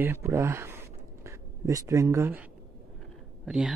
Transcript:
ये पूरा वेस्ट बंगाल। और यहाँ।